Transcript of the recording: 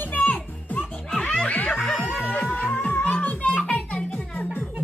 Bear! Teddy bear! Teddy bear! Sabi ko na nga ba?